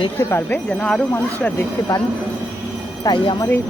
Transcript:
দেখতে পারবে, যেন আরও মানুষরা দেখতে পান। তাই আমার এই